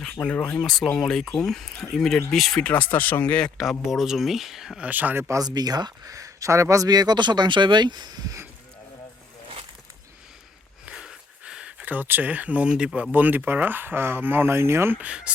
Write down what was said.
রহমান রহিম, আসসালামু আলাইকুম। Immediate 20 fit রাস্তার সঙ্গে একটা বড় জমি, 5.5 বিঘা। 5.5 বিঘায় কত শতাংশ হয় ভাই? এটা হচ্ছে বন্দিপাড়া, মাওনা ইউনিয়ন,